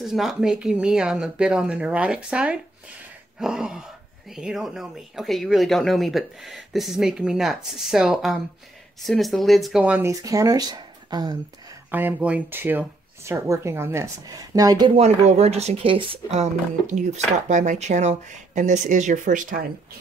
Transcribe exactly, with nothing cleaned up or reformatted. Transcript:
Is not making me on the bit on the neurotic side. Oh, you don't know me. Okay, you really don't know me, but this is making me nuts. So um, as soon as the lids go on these canners, um, I am going to start working on this. Now, I did want to go over, just in case um, you've stopped by my channel and this is your first time.